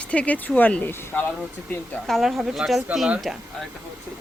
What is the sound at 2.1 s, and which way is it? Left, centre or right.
Speech, centre.